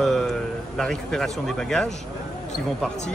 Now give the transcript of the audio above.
La récupération des bagages qui vont partir.